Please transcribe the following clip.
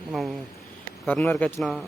మనం కరీంనగర్కి వచ్చిన.